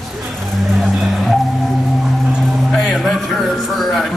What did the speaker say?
Hey, and let's hear it for